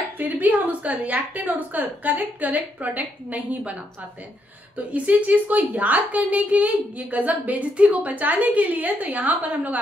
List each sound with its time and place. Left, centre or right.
0.2 s a woman's voice: right
4.7 s a woman's voice: right